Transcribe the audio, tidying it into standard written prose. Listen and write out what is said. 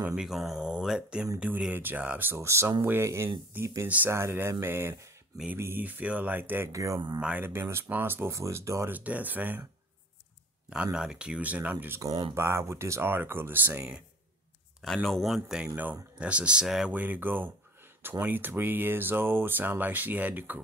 And we gonna let them do their job. So somewhere in deep inside of that man, maybe he feel like that girl might have been responsible for his daughter's death, fam. I'm not accusing. I'm just going by what this article is saying. I know one thing, though. That's a sad way to go. 23 years old. Sound like she had the